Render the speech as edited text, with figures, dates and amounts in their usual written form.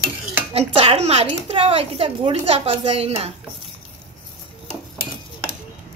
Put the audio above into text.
आनी चाड मारीत रावाय कित्याक गोड जावपा जायना.